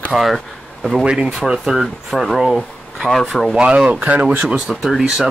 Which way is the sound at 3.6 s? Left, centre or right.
Right.